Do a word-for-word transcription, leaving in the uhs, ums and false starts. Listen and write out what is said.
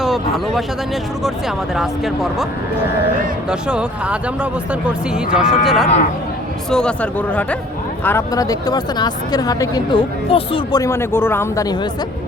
ভালোবাসা জানিয়ে শুরু করছি আমাদের আজকের পর্ব। দর্শক, আজ আমরা অবস্থান করছি যশোর জেলার চৌগাছার গরুর হাটে। আর আপনারা দেখতে পাচ্ছেন আজকের হাটে কিন্তু প্রচুর পরিমাণে গরুর আমদানি হয়েছে।